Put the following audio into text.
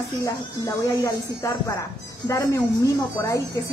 Sí, la voy a ir a visitar para darme un mimo por ahí que.